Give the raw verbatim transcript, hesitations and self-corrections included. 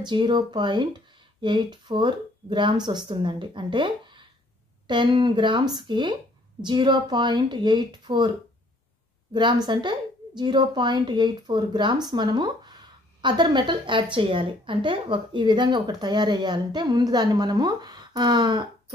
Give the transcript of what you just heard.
Zero point eight four grams వస్తుందండి. అంటే ten గ్రామ్స్కి zero point eight four grams అంటే zero point eight four grams మనము other metal add చేయాలి. అంటే ఈ విధంగా ఒకటి తయారయ్యాలంటే ముందు దాన్ని మనము.